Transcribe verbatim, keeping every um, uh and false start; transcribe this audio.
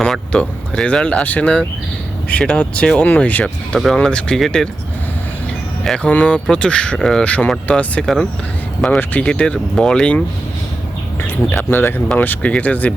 সামর্থ্য, রেজাল্ট আসে না সেটা হচ্ছে অন্য হিসাব। তবে বাংলাদেশ ক্রিকেটের এখনও প্রচুর সামর্থ্য আছে, কারণ বাংলাদেশ ক্রিকেটের বোলিং আপনারা দেখেন, বাংলাদেশ ক্রিকেটের যে।